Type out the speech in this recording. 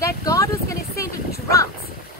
That God was going to send a drought.